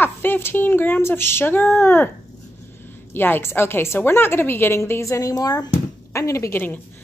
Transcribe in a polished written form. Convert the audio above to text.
15 grams of sugar. Yikes. Okay, so we're not going to be getting these anymore. I'm going to be getting